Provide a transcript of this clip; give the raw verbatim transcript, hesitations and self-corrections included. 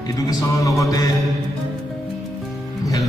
এডুকেশ্যনৰ লগতে। হেল্থ।